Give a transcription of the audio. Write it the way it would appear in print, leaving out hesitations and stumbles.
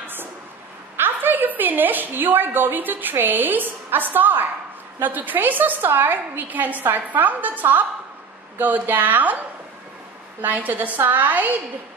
After you finish, you are going to trace a star. Now to trace a star, we can start from the top, go down, line to the side.